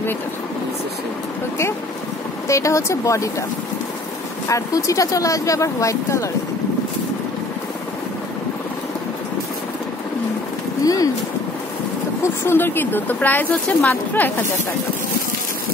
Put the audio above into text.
এটা। ওকে, তো এটা হচ্ছে বডিটা, আর কুচিটা চলে আসবে আবার হোয়াইট কালারে। তো খুব সুন্দর কিন্তু। তো প্রাইস হচ্ছে মাত্র 1000 টাকা।